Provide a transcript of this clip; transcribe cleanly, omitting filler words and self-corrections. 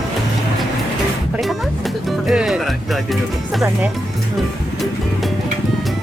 これかな。うん。からいただいてみようと。そうだね。うん。